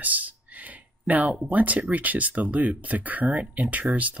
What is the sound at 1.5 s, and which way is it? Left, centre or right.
Speech, right.